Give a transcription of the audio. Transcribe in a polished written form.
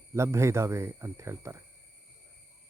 ಲಭ್ಯ ಇದ್ದಾವೆ ಅಂತ ಹೇಳ್ತಾರೆ.